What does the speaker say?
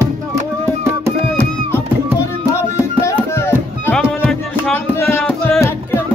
কমল একদিন সামনে আছে।